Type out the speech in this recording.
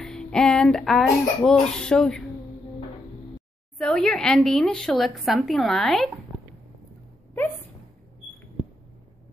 And I will show you. So your ending should look something like this.